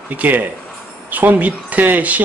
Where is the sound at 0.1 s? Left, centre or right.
Right.